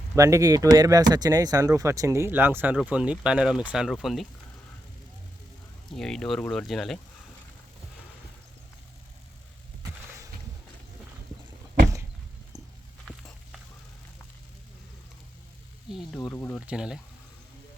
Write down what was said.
బండికి 2 air bags వచ్చినాయి, sun roof వచ్చింది, long sun roof ఉంది, panoramic sun roof ఉంది. ఈ డోర్ కూడా ఒరిజినలే. ఈ డోర్ కూడా ఒరిజినలే.